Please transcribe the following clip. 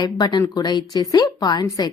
Button కూడా ఇచ్చేసి points.